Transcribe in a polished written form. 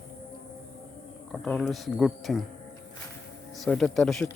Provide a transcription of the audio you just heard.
কাঁঠাল is good thing. So এটা 1300।